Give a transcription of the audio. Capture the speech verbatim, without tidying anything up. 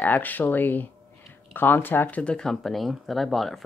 Actually contacted the company that I bought it from.